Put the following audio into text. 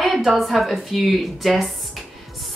Does have a few desk